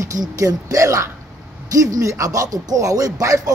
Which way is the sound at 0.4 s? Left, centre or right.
Right.